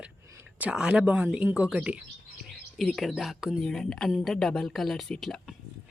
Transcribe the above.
చాలా బాగుంది. ఇంకొకటి ఇది ఇక్కడ దాక్కుంది చూడండి, అంతా డబల్ కలర్స్ ఇట్లా.